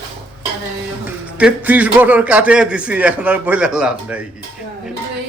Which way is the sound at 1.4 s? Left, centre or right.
Centre.